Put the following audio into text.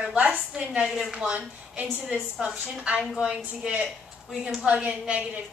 Less than negative 1 into this function, I'm going to get, we can plug in negative